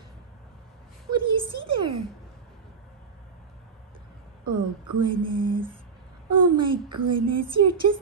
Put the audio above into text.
What do you see there? Oh, goodness. Oh, my goodness. You're just